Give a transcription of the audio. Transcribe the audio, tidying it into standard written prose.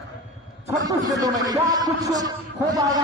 26 गेंदों में क्या कुछ हो पाएगा?